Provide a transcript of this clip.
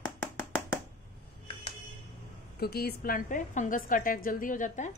क्योंकि इस प्लांट पे फंगस का अटैक जल्दी हो जाता है।